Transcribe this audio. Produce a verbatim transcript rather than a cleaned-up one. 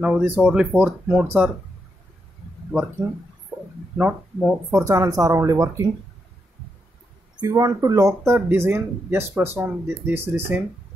Now these only four modes are working, not more, four channels are only working. If you want to lock the design, just press on this design.